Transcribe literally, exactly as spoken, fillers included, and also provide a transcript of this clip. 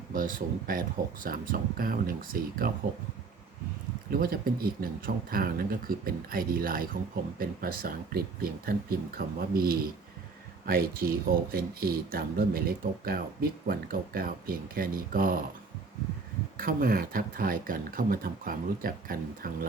เบอร์ ศูนย์ แปด หก สาม สอง เก้า หนึ่ง สี่ เก้า หก หรือว่าจะเป็นอีกหนึ่งช่องทางนั่นก็คือเป็น ไอ ดี ไลน์ ของผมเป็นภาษาอังกฤษเพียงท่านพิมพ์คำว่า B I G O N E ตามด้วยหมายเลขเก้าเก้า Big One เก้าเก้า เพียงแค่นี้ก็ เข้ามาทักทายกันเข้ามาทำความรู้จักกันทาง